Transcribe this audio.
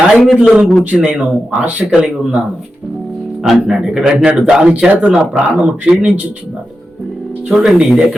న్యాయవిధులను గూర్చి నేను ఆశ కలిగి ఉన్నాను అంటున్నాడు. ఇక్కడ అంటున్నాడు, దాని చేత నా ప్రాణము క్షీణించుచున్నది. చూడండి, ఇది ఎక్కడ.